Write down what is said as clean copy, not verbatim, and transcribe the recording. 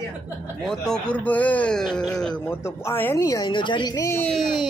Motor purba. Motor yang ni yang kau cari ni.